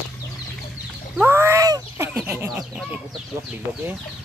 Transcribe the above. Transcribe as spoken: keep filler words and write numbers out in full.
Moy! Adugo pat bilog eh.